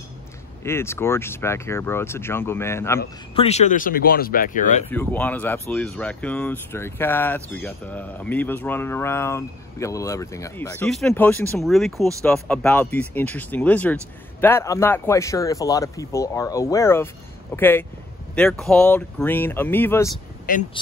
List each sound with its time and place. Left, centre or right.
0.7 s speech: centre
3.3 s speech: left
4.9 s speech: centre
20.5 s speech: left